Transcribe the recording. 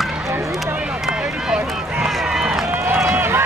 34.